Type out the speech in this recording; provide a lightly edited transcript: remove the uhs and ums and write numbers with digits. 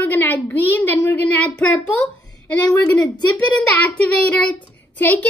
We're gonna add green, then we're gonna add purple, and then we're gonna dip it in the activator, take